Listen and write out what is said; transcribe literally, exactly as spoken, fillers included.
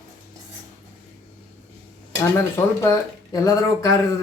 ಆಮೇಲೆ ಸ್ವಲ್ಪ ಎಲ್ಲಾದ್ರೂ ಖಾರ.